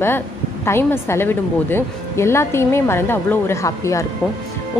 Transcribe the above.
டைமை செலவிடும்போது எல்லாத்தையுமே மறந்து அவ்வளோ ஒரு ஹாப்பியாக இருக்கும்.